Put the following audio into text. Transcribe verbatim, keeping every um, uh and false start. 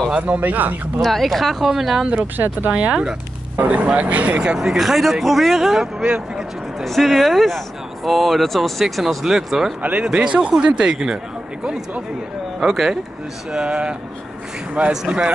Hij heeft nog een beetje van die gebroken. Nou, ik ga gewoon mijn naam erop zetten dan, ja? Doe dat. Maar ik, ik heb Pikachu. Ga je dat proberen? Ik ga proberen Pikachu te tekenen. Serieus? Ja. Oh, dat zal wel sick zijn als het lukt hoor. Alleen het Ben je zo goed in tekenen? Ik kon het wel vroeger. Oké. Dus, eh, maar het is niet mijn